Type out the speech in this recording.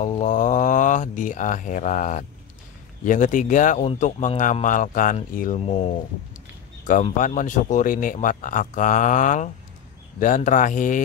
Allah di akhirat. Yang ketiga, untuk mengamalkan ilmu. Keempat, mensyukuri nikmat akal. Dan terakhir,